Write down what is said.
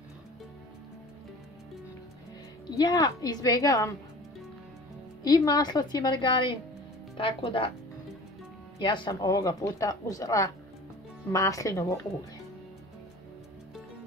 Ja izbegavam i maslac i margarin, tako da ja sam ovoga puta uzela maslinovo ulje.